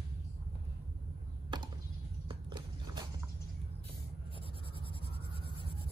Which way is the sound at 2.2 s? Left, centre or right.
Centre.